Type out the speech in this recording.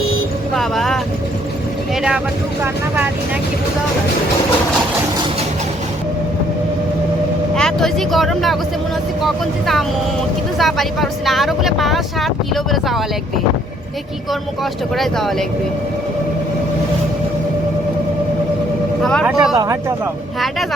বাবা, এটা আবার দোকান না বাড়ি না কি বোঝাও যাচ্ছে না। এত যে গরম লাগছে, মনে হচ্ছে কখন যে যাবো, কিন্তু যাবারই পারছি না। আরো বলে 5-7 কিলো বলে যাওয়া লাগবে। এ কি করবো, কষ্ট করে যাওয়া লাগবে। আমার হাঁটা যাও, হাঁটা যাও। হ্যাঁটা।